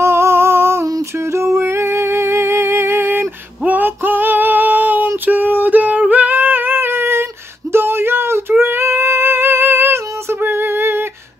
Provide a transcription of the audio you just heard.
On to the wind, walk on to the rain, though your dreams be.